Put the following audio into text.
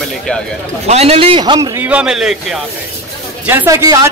लेके आ गए। फाइनली हम रीवा में लेके आ गए। जैसा कि आज।